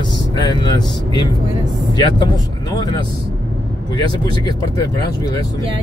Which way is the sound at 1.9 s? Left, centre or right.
Centre.